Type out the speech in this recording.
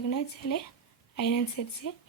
വെച്ചാൽ അതിനനുസരിച്ച്.